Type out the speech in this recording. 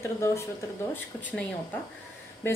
पितृदोष वितृदोष कुछ नहीं होता।